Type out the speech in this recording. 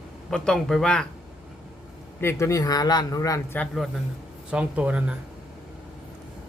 บ่ต้องไปว่า เลขตัวนี้5 ล้าน6 ล้านจัดรถนั่นน่ะสองตัวนั่นนะ